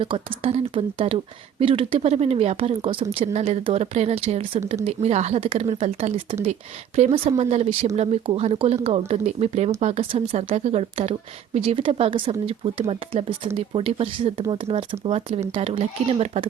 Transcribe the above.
కొత్త స్థానాన్ని పొందుతారు. మీరు వృత్తిపరమైన వ్యాపారం కోసం చిన్న లేదా దూర ప్రయాణాలు చేయాల్సి ఉంటుంది. మీరు ఆహ్లాదకరమైన ఫలితాలు ఇస్తుంది. ప్రేమ సంబంధాల విషయంలో మీకు అనుకూలంగా ఉంటుంది. మీ ప్రేమ భాగస్వామి సరదాగా గడుపుతారు. మీ జీవిత భాగస్వామి నుంచి పూర్తి మద్దతు లభిస్తుంది. పోటీ పరీక్ష సిద్ధమవుతున్న వారు శుభవార్తలు వింటారు. Lucky number 11.